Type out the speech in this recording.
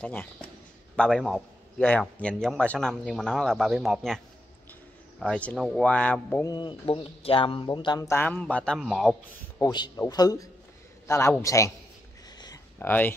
Cả nhà. 371 ghê không? Nhìn giống 365 nhưng mà nó là 371 nha. Rồi Sinowa 4 400 488 381. Ui đủ thứ. Ta lão vùng sàn. Rồi.